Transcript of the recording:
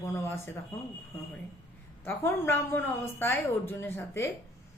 বনবাসে তখন ঘোরে। তখন ব্রাহ্মণ অবস্থায় অর্জুনের সাথে।